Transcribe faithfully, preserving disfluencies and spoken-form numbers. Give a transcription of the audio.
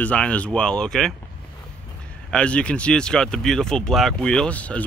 Design as well, okay? As you can see, it's got the beautiful black wheels as